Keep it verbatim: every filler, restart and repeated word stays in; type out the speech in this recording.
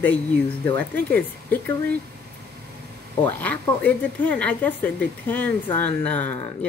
They use though. I think it's hickory or apple. It depends. I guess it depends on, um, you